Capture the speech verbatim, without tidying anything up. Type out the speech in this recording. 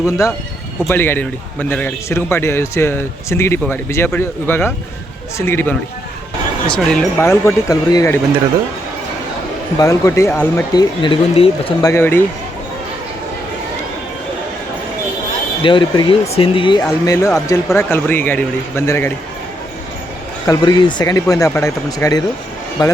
ಗುಂದ ಹುಬ್ಬಳ್ಳಿ ಗಾಡಿ ನೋಡಿ ಬಂದಿರೋ ಗಾಡಿ. ಸಿರುಗುಪ್ಪ ಡಿ ಸಿಂದಗಿ ಡಿಪೋ ಗಾಡಿ, ಬಿಜಾಪುರ ವಿಭಾಗ ಸಿಂದಗಿ ಡಿಪೋ ನೋಡಿ. ನೆಕ್ಸ್ಟ್ ನೋಡಿ, ಇಲ್ಲಿ ಬಾಗಲಕೋಟೆ ಕಲಬುರಗಿ ಗಾಡಿ ಬಂದಿರೋದು. ಬಾಗಲಕೋಟೆ, ಆಲ್ಮಟ್ಟಿ, ನಿಡಗುಂದಿ, ಬಸವನ ಬಾಗೇವಾಡಿ, ದೇವರಹಿಪ್ಪರಗಿ, ಸಿಂದಗಿ, ಆಲ್ಮೇಲು, ಅಫ್ಜಲ್ಪುರ, ಕಲಬುರಗಿ ಗಾಡಿ ನೋಡಿ ಬಂದಿರೋ ಗಾಡಿ. ಕಲಬುರಗಿ ಸೆಕೆಂಡ್ ಡಿಪೋಯಿಂದ ಅಪಾಡಾಗ್ತಾ ಫ್ರೆಂಡ್ಸ್ ಗಾಡಿ ಇದು. ಬಾಗಲ.